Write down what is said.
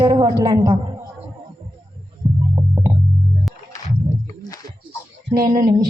Hotel అంట. నేను నిమిషం.